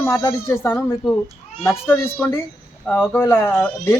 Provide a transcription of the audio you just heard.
మాట్లాడిచ్చేస్తాను. మీకు నచ్చితే తీసుకోండి. ఒకవేళ డీల్.